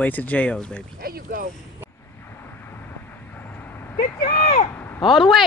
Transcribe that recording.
Way to the JOs, baby. There you go. Get your All the way.